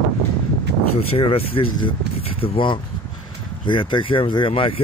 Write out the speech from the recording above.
So check the investigation to the one. They got their cameras, they got my cameras.